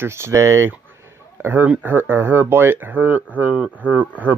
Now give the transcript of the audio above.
Today, her.